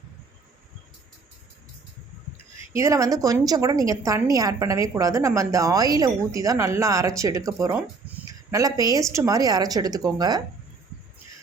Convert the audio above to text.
இதில் வந்து கொஞ்சம் கூட நீங்கள் தண்ணி ஆட் பண்ணவே கூடாது. நம்ம அந்த ஆயிலை ஊற்றி தான் நல்லா அரைச்சி எடுக்க போகிறோம். நல்லா பேஸ்ட்டு மாதிரி அரைச்சி எடுத்துக்கோங்க.